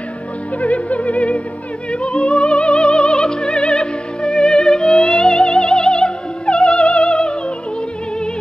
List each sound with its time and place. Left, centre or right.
0.6 s music: left